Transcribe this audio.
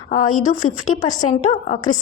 ಇದು 50% ಕ್ರಿಸ್ಪಿ.